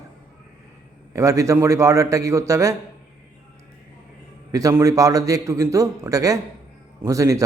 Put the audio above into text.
এবার পীতাম্বরী পাউডারটা কী করতে হবে, পীতাম্বরী পাউডার দিয়ে একটু কিন্তু ওটাকে ঘষে নিতে।